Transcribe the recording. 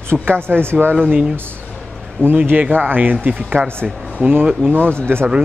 Su casa de Ciudad de los Niños, uno llega a identificarse, uno desarrolla.